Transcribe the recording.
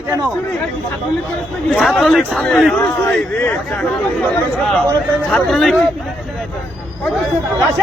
কেন? ছাত্রলীগ, ছাত্রলীগ, ছাত্রলীগ।